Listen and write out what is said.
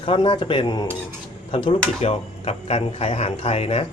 เขาน่าจะเป็น ทำธุรกิจเกี่ยวกับการขายอาหารไทยนะ